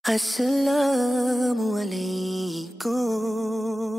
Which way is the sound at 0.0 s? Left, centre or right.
Centre.